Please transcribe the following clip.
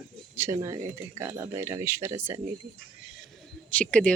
ಚೆನ್ನಾಗೈತೆ ಕಾಲಭೈರವೇಶ್ವರ ಸನ್ನಿಧಿ. ಚಿಕ್ಕ.